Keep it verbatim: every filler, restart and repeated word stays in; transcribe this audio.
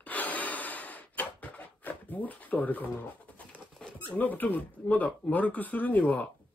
もうちょっとあれかな。なんかちょっとまだ丸くするには。